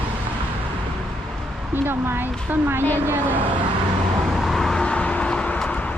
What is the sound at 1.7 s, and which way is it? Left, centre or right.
A woman's voice, right.